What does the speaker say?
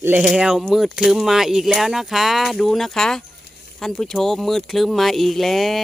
แล้วมืดคลึ้มมาอีกแล้วนะคะ ดูนะคะ ท่านผู้ชมมืดคลึ้มมาอีกแล้